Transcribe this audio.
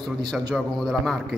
Di San Giacomo della Marca.